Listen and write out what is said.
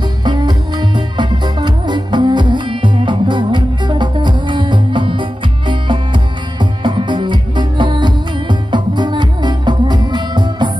Padang katon peteng lunga langkah.